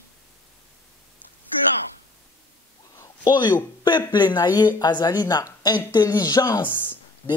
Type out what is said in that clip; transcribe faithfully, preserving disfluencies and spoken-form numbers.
Oyo peuple na ye azali na intelligence de.